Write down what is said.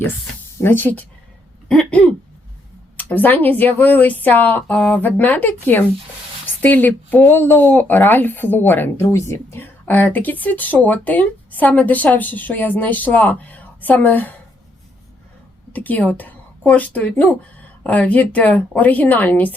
Yes. Значить, в Зані з'явилися ведмедики в стилі Поло Ральф Лорен, друзі. Такі світшоти, саме дешевше, що я знайшла, саме такі от коштують, ну, від оригінальні.